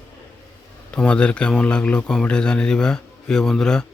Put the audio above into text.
তোমাদের কেমন লাগলো কমেন্টে জানিয়ে দিবা প্রিয় বন্ধুরা।